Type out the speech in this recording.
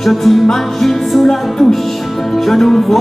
Je t'imagine sous la douche, je nous vois.